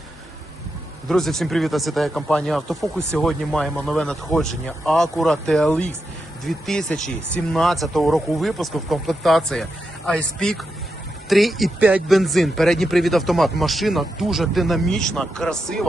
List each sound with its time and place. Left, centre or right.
1.0 s speech: centre